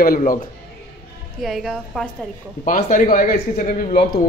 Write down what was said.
वाले व्लॉग ये आएगा 5 तारीख को। 5 तारीख को आएगा इसके चैनल पे व्लॉग, तो वो।